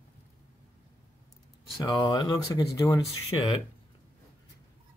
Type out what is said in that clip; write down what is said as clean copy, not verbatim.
So it looks like it's doing its shit.